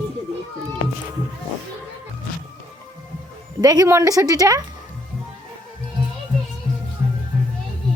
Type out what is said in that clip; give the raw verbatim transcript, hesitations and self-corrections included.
দেখি মন্ডেশ্বরীটা।